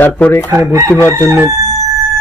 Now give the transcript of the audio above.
তারপরে এখানে ভর্তি হওয়ার জন্য।